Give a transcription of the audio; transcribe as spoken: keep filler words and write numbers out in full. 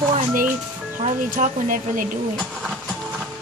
And they hardly talk whenever they do it.